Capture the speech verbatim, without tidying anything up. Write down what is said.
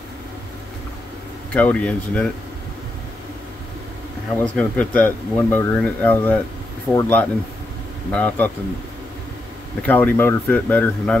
Coyote engine in it. I was gonna put that one motor in it out of that Ford Lightning, but I thought the, the Coyote motor fit better, and I